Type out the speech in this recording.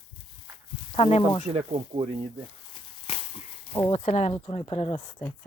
Ну, там Та не може. Ціляком корінь іде. О, це, мабуть, тут воно і переростеться.